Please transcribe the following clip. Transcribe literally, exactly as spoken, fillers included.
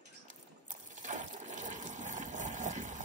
(no speech)